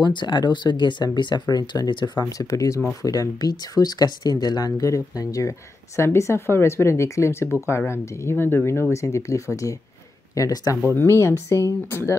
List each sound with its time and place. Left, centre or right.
0.0 s speech: left
1.9 s speech: left
2.2 s speech: left
5.9 s speech: left
11.0 s speech: left